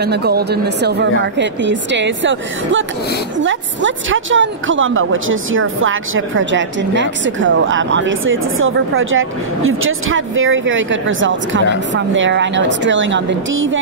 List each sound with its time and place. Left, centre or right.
0.0 s a woman's voice: right